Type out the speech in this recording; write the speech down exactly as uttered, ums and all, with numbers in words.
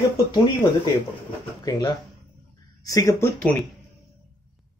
சிகப்பு துணி வந்து தேவைப்படும். ஓகேங்களா? சிகப்பு துணி.